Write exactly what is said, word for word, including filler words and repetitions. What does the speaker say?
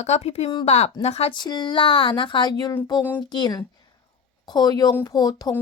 แล้วก็พิพิมบับนะคะ ชิลล่านะคะ ยุนปงกิน โคยงโพทง